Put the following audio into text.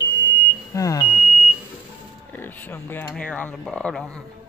There's some down here on the bottom.